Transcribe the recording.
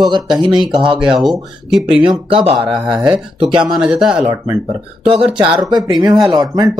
अगर कहीं नहीं कहा गया हो कि प्रीमियम कब आ रहा है तो क्या माना जाता है? अलॉटमेंट पर। तो अगर 4 रुपए प्रीमियम है अलॉटमेंट।